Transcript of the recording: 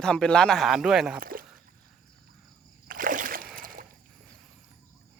ทำเป็นร้านอาหารด้วยนะครับ